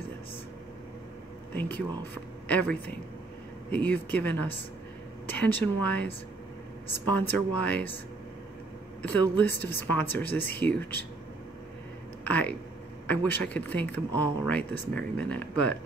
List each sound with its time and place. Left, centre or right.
1.5 s a woman's voice: centre
7.2 s speech: centre
9.4 s speech: centre
12.3 s speech: centre